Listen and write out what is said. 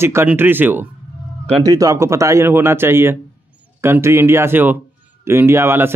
Country से हो, country तो आपको पता ही होना चाहिए, कंट्री इंडिया से हो तो इंडिया वाला।